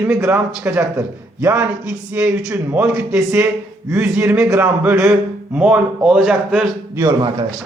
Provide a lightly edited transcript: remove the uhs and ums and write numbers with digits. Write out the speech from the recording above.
Gram çıkacaktır. Yani XY3'ün mol kütlesi 120 gram bölü mol olacaktır diyorum arkadaşlar.